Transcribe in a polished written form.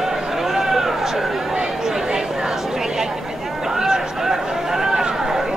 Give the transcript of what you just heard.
Sei que hai que pedir permiso hasta para cantar a casa.